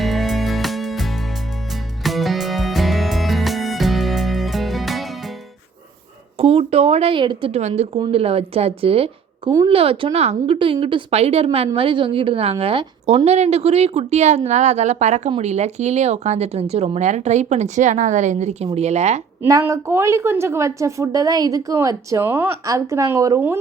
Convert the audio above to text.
கூட்டோடு எடுத்துகிட்டு வந்து கூண்டில் வச்சாச்சு. கூண்டில் வச்சோன்னா அங்கிட்டும் இங்கிட்டும் ஸ்பைடர் மேன் மாதிரி தொங்கிட்டு இருந்தாங்க. 1-2 குருவி குட்டியாக இருந்தனால அதால் பறக்க முடியல, கீழே உட்காந்துட்டு இருந்துச்சு. ரொம்ப நேரம் ட்ரை பண்ணுச்சு, ஆனால் அதால் எந்திரிக்க முடியலை. நாங்கள் கோழி குஞ்சுக்கு வச்ச ஃபுட்டை தான் இதுக்கும் வச்சோம். அதுக்கு நாங்கள் ஒரு.